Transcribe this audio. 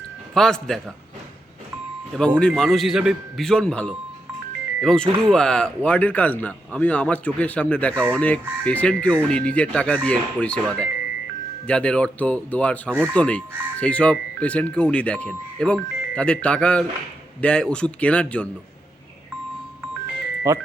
First দেখা। এবং উনি মানুষ হিসাবে ভীষণ ভালো। এবং শুধু ওয়ার্ডের কাজ না, আমি আমার চোখের সামনে দেখা অনেক পেশেন্টকেও উনি নিজের টাকা দিয়ে পরিষেবা দেয়। যাদের অর্থ দেওয়ার সামর্থ্য নেই, সেই সব পেশেন্টকেও উনি দেখেন এবং তাদের টাকা দেয় ওষুধ কেনার জন্য।